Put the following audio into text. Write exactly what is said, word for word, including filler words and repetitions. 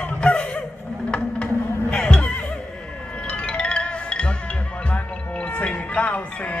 รถทะเบียนบอยไม้งองูสี่เก้าสี่